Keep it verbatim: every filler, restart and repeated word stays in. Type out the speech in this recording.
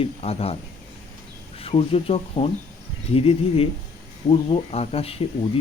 আধার। সূর্য যখন ধীরে ধীরে পূর্ব আকাশে উদিত।